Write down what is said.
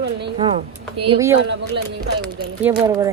हा, ये बघलं नाही काय उद्या. ये बरोबर आहे.